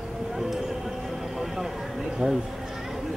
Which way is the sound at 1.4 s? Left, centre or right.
Centre.